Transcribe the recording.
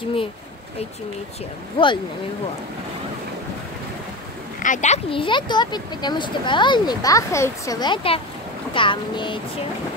Этими волнами, вот. А так не затопит, потому что волны бахаются в это камни эти.